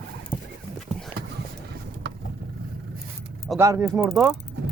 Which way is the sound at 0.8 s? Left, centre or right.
Centre.